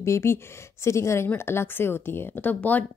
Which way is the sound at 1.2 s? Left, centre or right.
Left.